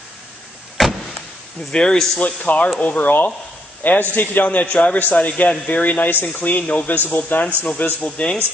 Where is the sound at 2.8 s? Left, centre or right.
Left.